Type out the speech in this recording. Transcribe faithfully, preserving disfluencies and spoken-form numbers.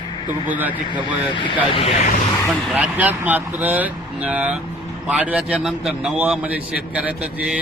टरबुजाची, खरबुजाची काळजी घ्या. पण राज्यात मात्र अं, पाडव्याच्या नंतर नवं म्हणजे शेतकऱ्याचं जे.